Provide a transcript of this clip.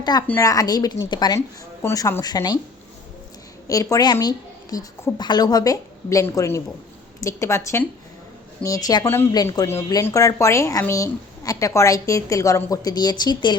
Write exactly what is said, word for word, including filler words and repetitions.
আপনারা আগেই বেটে নিতে পারেন, কোনো সমস্যা নেই। এরপরে আমি কি খুব ভালোভাবে ব্লেন্ড করে নিব। দেখতে পাচ্ছেন নিয়েছি, এখন আমি ব্লেন্ড করে নিব। ব্লেন্ড করার পরে আমি একটা কড়াইতে তেল গরম করতে দিয়েছি। তেল।